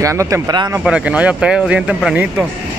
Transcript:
Llegando temprano para que no haya pedos, bien tempranito.